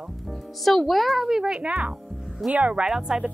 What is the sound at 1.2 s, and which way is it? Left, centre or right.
Speech, centre.